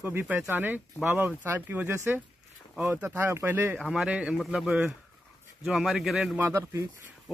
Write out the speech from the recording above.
को भी पहचाने बाबा साहेब की वजह से। और तथा पहले हमारे मतलब जो हमारी ग्रैंड मदर थी।